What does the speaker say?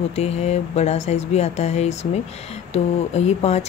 होते हैं, बड़ा साइज़ भी आता है इसमें। तो ये 5।